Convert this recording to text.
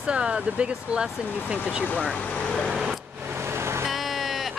The biggest lesson you think that you've learned?